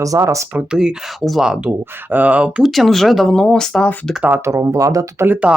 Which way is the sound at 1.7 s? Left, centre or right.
Right.